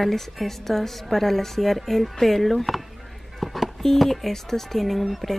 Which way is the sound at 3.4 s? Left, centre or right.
Centre.